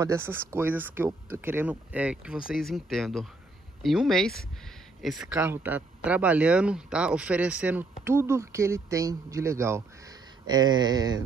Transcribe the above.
Uma dessas coisas que eu tô querendo é que vocês entendam. Em um mês, esse carro tá trabalhando, tá oferecendo tudo que ele tem de legal.